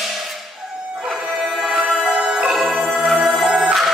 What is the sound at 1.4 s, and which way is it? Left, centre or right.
Music, centre.